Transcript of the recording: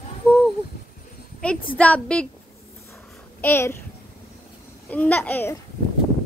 It's the big air. In the air.